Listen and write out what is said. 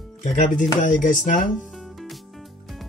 Gagamit din tayo guys ng